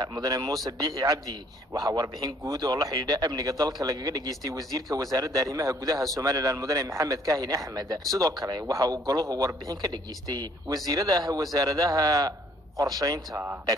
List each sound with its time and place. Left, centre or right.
0.0 s a man's voice: right